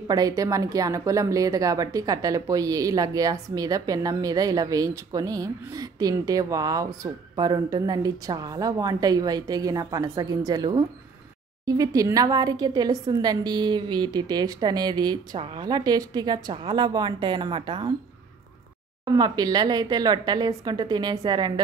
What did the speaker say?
ఇప్పుడైతే మనకి అనుకూలం లేదు కాబట్టి కట్టెల పొయ్యి ఇలా గ్యాస్ మీద పెన్నం మీద ఇలా వేయించుకొని తింటే వావ్ సూపర్ ఉంటుందండి. చాలా బాగుంటాయి ఇవైతే గిన పనస గింజలు. ఇవి తిన్నవారికే తెలుస్తుందండి వీటి టేస్ట్ అనేది. చాలా టేస్టీగా చాలా బాగుంటాయి అన్నమాట. మా పిల్లలైతే లొట్టలు వేసుకుంటూ తినేశారండి.